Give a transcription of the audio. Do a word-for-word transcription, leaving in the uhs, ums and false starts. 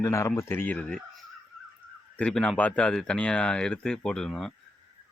நரம்பு தெரிகிறது. திருப்பி நான் பார்த்து அது தனியாக எடுத்து போட்டுருந்தோம்.